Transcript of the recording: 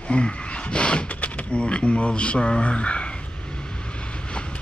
Look on the other side.